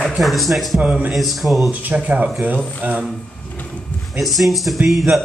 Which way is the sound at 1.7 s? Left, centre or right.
Right.